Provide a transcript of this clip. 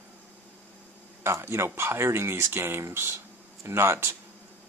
You know, pirating these games and not